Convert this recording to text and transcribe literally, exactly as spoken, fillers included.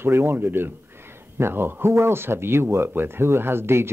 What he wanted to do. Now, who else have you worked with? Who has D J